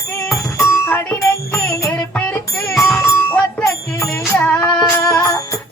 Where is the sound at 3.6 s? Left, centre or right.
Left.